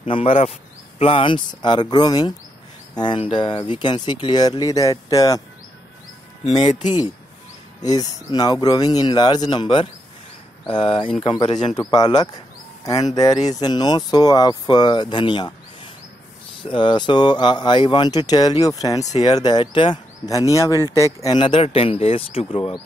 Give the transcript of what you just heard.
Number of plants are growing, and we can see clearly that methi is now growing in large number in comparison to palak, and there is no sow of dhania. So I want to tell you friends here that dhania will take another 10 days to grow up.